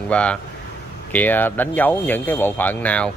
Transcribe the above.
Và Kiệt đánh dấu những cái bộ phận nào.